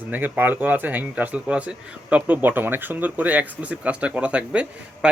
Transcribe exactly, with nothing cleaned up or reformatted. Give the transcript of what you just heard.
দেখে পার্ল করা আছে, হ্যাঙ্গিং টার্সেল করা আছে, top to bottom অনেক সুন্দর করে এক্সক্লুসিভ কাজটা করা থাকবে।